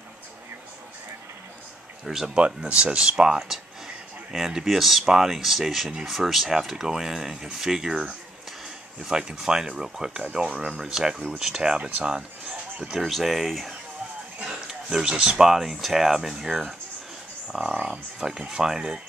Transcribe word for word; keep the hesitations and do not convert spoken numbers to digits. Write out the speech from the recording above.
There's a button that says spot. And to be a spotting station, you first have to go in and configure, if I can find it real quick. I don't remember exactly which tab it's on, but there's a there's a spotting tab in here, um, if I can find it.